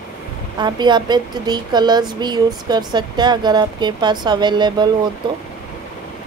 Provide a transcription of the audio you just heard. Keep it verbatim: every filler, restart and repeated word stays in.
आप यहाँ पे थ्री कलर्स भी यूज़ कर सकते हैं अगर आपके पास अवेलेबल हो तो।